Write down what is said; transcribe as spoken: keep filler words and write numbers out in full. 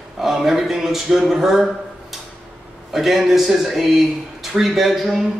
Um, everything looks good with her. Again, this is a three bedroom.